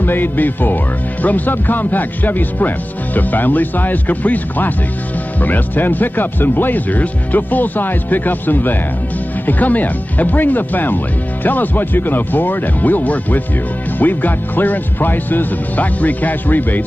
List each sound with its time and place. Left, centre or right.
0.0 s speech: left